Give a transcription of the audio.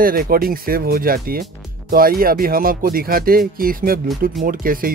Recording save हो जाती है। तो आइए अभी हम आपको दिखाते हैं कि इसमें ब्लूटूथ मोड कैसे।